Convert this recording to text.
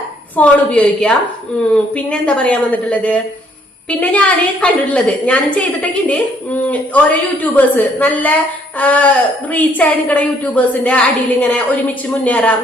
Phone ഉപയോഗിക്കാം. പിന്നെ എന്താ പറയാൻ വന്നിട്ടുള്ളത്, പിന്നെ ഞാൻ കണ്ടിട്ടുള്ളത്, ഞാൻ ചെയ്തിട്ടൊക്കെ ഉണ്ട്, ഓരോ യൂട്യൂബേഴ്സ് നല്ല റീച്ച് ആയി നിൽക്കുന്ന യൂട്യൂബേഴ്സിന്റെ അടിയിൽ ഇങ്ങനെ ഒരുമിച്ച് മുന്നേറാം.